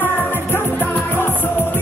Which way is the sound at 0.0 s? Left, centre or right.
Left.